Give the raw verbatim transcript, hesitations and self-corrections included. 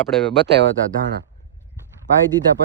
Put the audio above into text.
આપણે બતાવ્યા હતા ધાણા પાઈ દીધા.